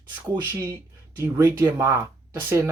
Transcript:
Score sheet ဒီ rating မှာ10